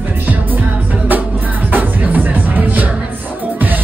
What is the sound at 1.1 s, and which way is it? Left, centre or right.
Music, right.